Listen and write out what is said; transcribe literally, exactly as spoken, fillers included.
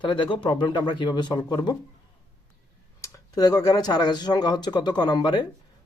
তাহলে দেখো প্রবলেমটা আমরা কিভাবে সলভ করব। তো দেখো, এখানে চারা গাছের সংখ্যা হচ্ছে কত? ক নাম্বারে।